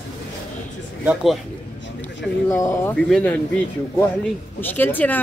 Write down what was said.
ده كحلي. الله. في منها نبيتي وكحلي. مشكلتي أنا.